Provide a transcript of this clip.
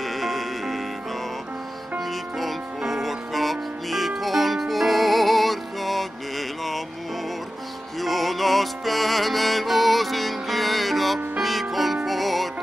Mi conforta nell'amor, che una speme lusinghiera mi conforta.